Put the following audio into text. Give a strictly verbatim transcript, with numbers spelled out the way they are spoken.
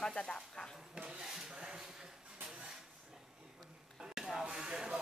ก็จะดับค่ะ